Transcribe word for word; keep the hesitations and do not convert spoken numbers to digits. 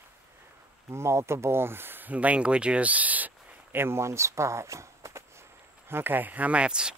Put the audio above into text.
Multiple languages in one spot. Okay, I might have to